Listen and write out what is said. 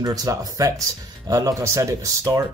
To that effect. Like I said at the start,